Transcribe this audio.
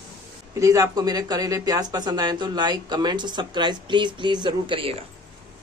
Please आपको मेरे करेले प्याज पसंद आए तो like, comments, subscribe please please ज़रूर करिएगा।